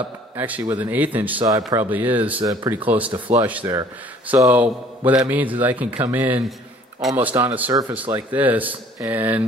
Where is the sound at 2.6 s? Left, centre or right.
Centre.